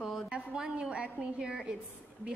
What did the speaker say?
I have one new acne here. It's